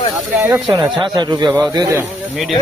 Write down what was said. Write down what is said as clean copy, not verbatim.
166 રૂપિયા ભાવ થયો છે મીડિયમ.